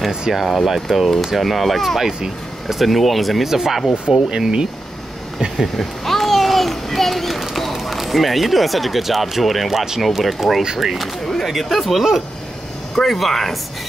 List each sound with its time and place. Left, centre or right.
0.3 s speech: centre
4.3 s speech: right
5.6 s a sound: centre
10.8 s speech: centre